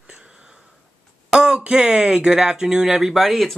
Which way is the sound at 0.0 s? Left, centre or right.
Centre.